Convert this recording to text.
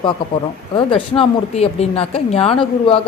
பார்க்க போகிறோம். அதாவது தட்சிணாமூர்த்தி அப்படின்னாக்கா ஞானகுருவாக